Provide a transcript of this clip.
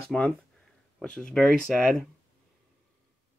Month, which is very sad.